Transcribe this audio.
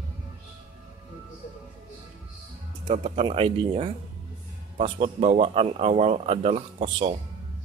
Kita tekan ID-nya. Password bawaan awal adalah kosong.